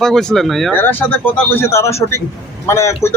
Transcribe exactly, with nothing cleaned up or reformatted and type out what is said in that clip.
কইছিলেন না ইয়া? এরার সাথে কথা কইছে, তারা সঠিক মানে কইতে।